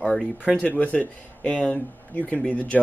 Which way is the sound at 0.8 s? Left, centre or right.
Left.